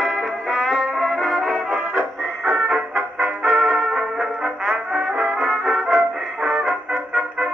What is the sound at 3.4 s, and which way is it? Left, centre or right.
Music, right.